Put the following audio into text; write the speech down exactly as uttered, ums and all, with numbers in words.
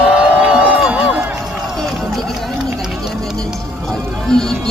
미국의 문제기도 합니다. 왜냐하면은 이.